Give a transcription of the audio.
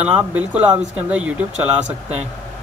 जनाब बिल्कुल आप इसके अंदर यूट्यूब चला सकते हैं।